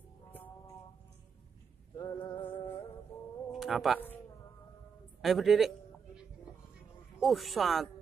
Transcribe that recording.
Apa? Ayo berdiri.